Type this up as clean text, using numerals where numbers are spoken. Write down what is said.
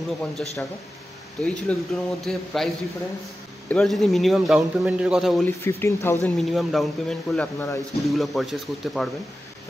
49 টাকা। তো এই ছিল দুটোর মধ্যে প্রাইস ডিফারেন্স। এবার যদি মিনিমাম ডাউন পেমেন্টের কথা বলি, 15,000 minimum down payment করলে আপনারা এই স্কুটিগুলো পারচেস করতে পারবেন।